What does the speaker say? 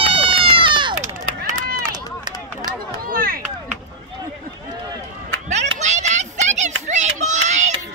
Better play that second string, boys!